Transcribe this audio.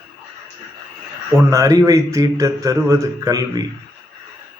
உன் அறிவைத் தீட்டத் தருவது கல்வி.